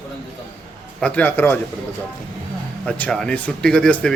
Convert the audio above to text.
रात्री 11 वाजेपर्यंत चालतं. अच्छा, आणि सुट्टी कधी असते?